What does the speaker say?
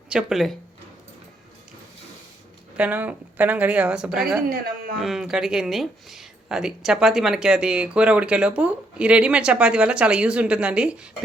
చెప్పులే. పెనం కడిగావా శుభ్రంగా? కడిగింది. అది చపాతీ మనకి అది కూర ఉడికేలోపు ఈ రెడీమేడ్ చపాతీ వల్ల చాలా యూజ్ ఉంటుందండి.